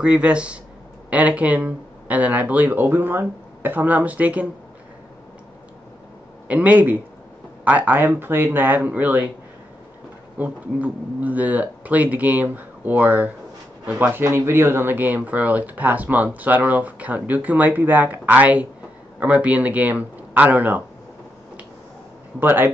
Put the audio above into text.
Grievous, Anakin, and then I believe Obi-Wan, if I'm not mistaken. And maybe. I haven't played and I haven't really played the game or like watched any videos on the game for like the past month, so I don't know if Count Dooku might be back, or might be in the game, I don't know. But I